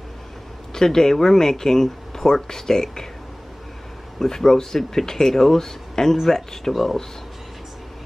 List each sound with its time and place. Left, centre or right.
0.7 s speech: centre
4.2 s speech: centre